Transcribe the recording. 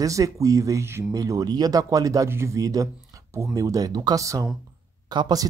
Exequíveis de melhoria da qualidade de vida por meio da educação, capacitação.